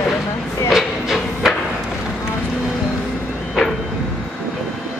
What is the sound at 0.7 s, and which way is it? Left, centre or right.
Train, centre.